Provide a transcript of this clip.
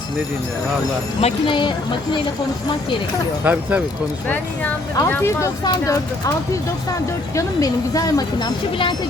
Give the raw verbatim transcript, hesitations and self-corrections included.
Ne diyeyim ya valla. Makineye, makineyle konuşmak gerekiyor. Tabii tabii konuşmak. Ben inandım. altı yüz doksan dört, altı yüz doksan dört canım benim güzel makinem. Şu Bülent'e.